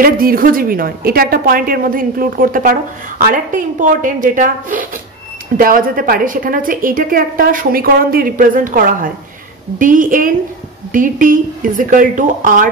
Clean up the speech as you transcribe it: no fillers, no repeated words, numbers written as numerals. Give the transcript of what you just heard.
এটা দীর্ঘজীবী নয়। এটা একটা পয়েন্টের মধ্যে ইনক্লুড করতে পারো। আর একটা ইম্পর্টেন্ট যেটা দেওয়া যেতে পারে সেখানে হচ্ছে এটাকে একটা সমীকরণ দিয়ে রিপ্রেজেন্ট করা হয়, dN dt is equal to R।